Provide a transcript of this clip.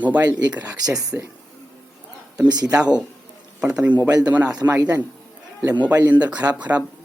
Mobile એક રાક્ષસ છે. તમે સીધા હો, પણ તમે મોબાઈલ તમારા હાથમાં આવી જાય ને એટલે મોબાઈલની અંદર ખરાબ ખરાબ.